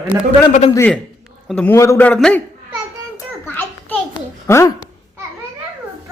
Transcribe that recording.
એને તો ઉડાડે ને પતંગ તું આમ તો હું હોય તો ઉડાડત નહીં. પતંગ તો ઘાટ થઈ. હા. તમે.